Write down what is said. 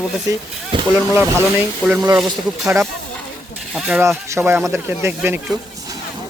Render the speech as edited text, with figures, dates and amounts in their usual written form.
বলতেছি, কল্যাণ মোল্লার ভালো নেই, কল্যাণ মোল্লার অবস্থা খুব খারাপ। আপনারা সবাই আমাদেরকে দেখবেন একটু।